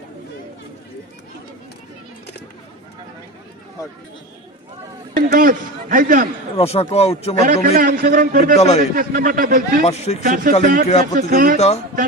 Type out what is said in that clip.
রসাখোয়া উচ্চ মাধ্যমিক বিদ্যালয়ে বার্ষিক শীতকালীন ক্রীড়া প্রতিযোগিতা।